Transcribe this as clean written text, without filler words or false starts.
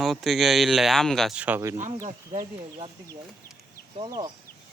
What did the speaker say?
থেকে ইল্লাই আম গাছ সব। আম গাছ যাই দিয়ে যার দিকে যাই চলো।